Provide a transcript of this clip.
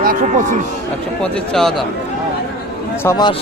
125। 125 চাওয়া দাম। 6 মাস।